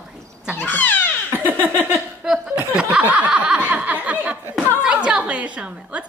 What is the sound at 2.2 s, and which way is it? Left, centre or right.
A woman's voice, centre.